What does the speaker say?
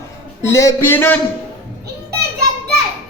ലബിനുൻ.